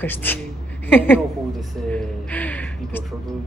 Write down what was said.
Вкъщи. Не е много хубаво да се пипа, защото.